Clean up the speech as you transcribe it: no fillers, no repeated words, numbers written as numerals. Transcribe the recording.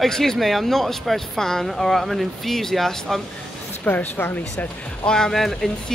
Excuse me, I'm not a Spurs fan, all right, I'm an enthusiast. I'm a Spurs fan, he said. I am an enthusiast.